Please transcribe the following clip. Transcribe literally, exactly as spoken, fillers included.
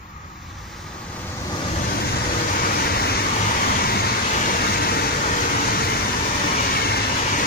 (no speech)